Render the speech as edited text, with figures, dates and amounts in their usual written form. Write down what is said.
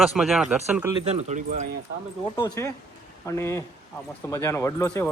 સરસ મજાના દર્શન કરી લીધા ને થોડીક વાર અહીંયા સામે જ ઓટો છે અને આ મસ્ત મજાનો વડલો છે.